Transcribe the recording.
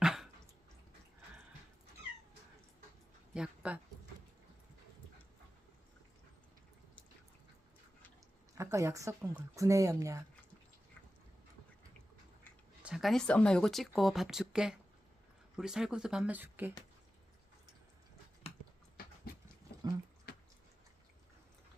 약밥. 아까 약 섞은 거야. 구내염약. 잠깐 있어. 엄마 요거 찍고 밥 줄게. 우리 살구도 밥만 줄게. 응.